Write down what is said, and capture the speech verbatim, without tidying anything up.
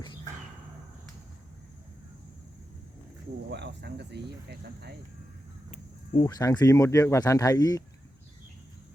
กูบอกว่าเอาสังกะสีไม่ใช่สันไทย อู้สังสีหมดเยอะกว่าสันไทยอีก